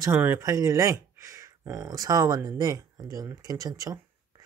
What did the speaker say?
1,000원에 팔길래 사와봤는데 완전 괜찮죠?